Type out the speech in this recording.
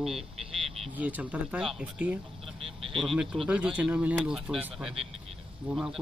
ये चलता रहता है FT है। और हमें टोटल जो चैनल मिले हैं दोस्तों इस पर, वो मैं आपको।